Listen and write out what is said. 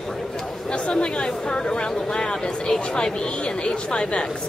Now, something I've heard around the lab is H5E and H5X.